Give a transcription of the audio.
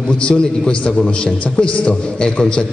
Di questa conoscenza. Questo è il concetto.